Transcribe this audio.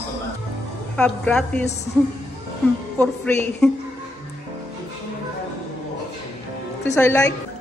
Have gratis for free. Because I like.